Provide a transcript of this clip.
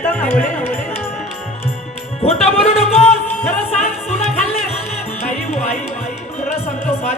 खोटं बोलू नको, खरं सांग, तुला खाल्ले? नाही हो आई, खरं सांगतो.